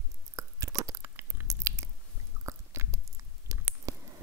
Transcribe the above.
Biscottoli.